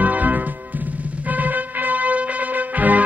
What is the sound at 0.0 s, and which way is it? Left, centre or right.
Music, right.